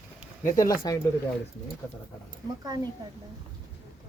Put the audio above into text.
नाही, त्यांना सांगितलं होतं त्यावेळेस मी कचरा काढायला. मग का नाही काढला?